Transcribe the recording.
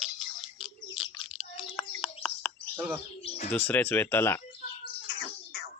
दुसरेच वेताला.